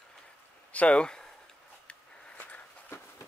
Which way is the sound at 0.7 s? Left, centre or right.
Left.